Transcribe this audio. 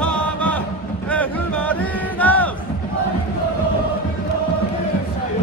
F・マリノス。